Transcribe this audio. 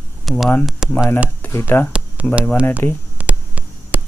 1 minus theta by 180।